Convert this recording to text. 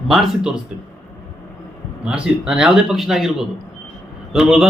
ಮಾಡಿಸಿ ತೋರಿಸ್ತೀನಿ, ಮಾಡಿಸಿ. ನಾನು ಯಾವುದೇ ಪಕ್ಷನಾಗಿರ್ಬೋದು. ಇವತ್ತು.